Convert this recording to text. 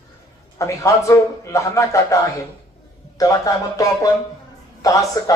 आणि हा जो लहाना काटा आहे त्याला काय म्हणतो आपण? तास.